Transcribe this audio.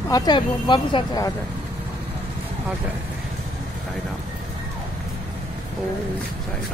आता है, वापस आता है, आता है, आता है। साई राम, ओम साई राम.